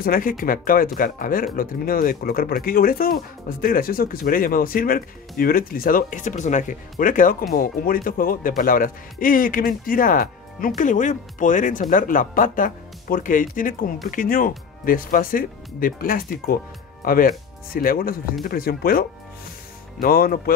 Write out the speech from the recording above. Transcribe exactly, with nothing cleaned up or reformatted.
Personaje que me acaba de tocar. A ver, lo termino de colocar por aquí. Hubiera estado bastante gracioso que se hubiera llamado Silver y hubiera utilizado este personaje. Hubiera quedado como un bonito juego de palabras. ¡Eh, qué mentira! Nunca le voy a poder ensamblar la pata porque ahí tiene como un pequeño desfase de plástico. A ver, si le hago la suficiente presión, ¿puedo? No, no puedo.